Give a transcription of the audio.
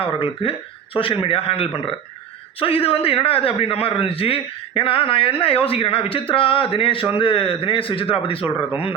அவர்களுக்கு social media handle பண்ணுறாரு. So இது வந்து என்னடா இது அப்படின்ற மாதிரி இருந்துச்சு. ஏன்னா நான் என்ன யோசிக்கிறேன்னா, விசித்ரா தினேஷ் வந்து தினேஷ் விசித்ரா பற்றி சொல்கிறதும்,